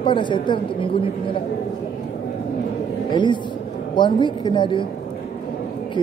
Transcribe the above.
Dah settle untuk minggu ni punya lah. At least one week kena ada.